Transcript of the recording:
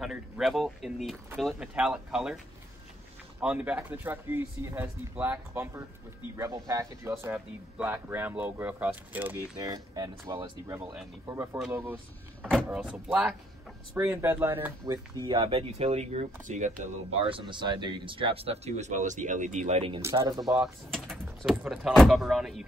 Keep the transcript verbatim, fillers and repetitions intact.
Hundred Rebel in the billet metallic color. On the back of the truck here, you see it has the black bumper with the Rebel package. You also have the black Ram logo across the tailgate there, and as well as the Rebel and the four by four logos are also black. Spray and bed liner with the uh, bed utility group. So you got the little bars on the side there you can strap stuff to, as well as the L E D lighting inside of the box. So if you put a tunnel cover on it, you